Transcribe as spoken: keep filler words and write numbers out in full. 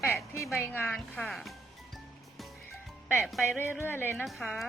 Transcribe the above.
แปะที่ใบงานค่ะ แปะไปเรื่อยๆเลยนะคะ